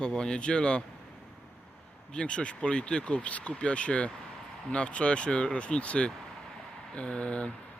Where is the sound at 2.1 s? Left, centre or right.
Left.